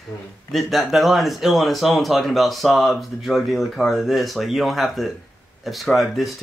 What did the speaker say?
That line is ill on its own, talking about Saabs, the drug dealer car, this. Like, you don't have to ascribe this to.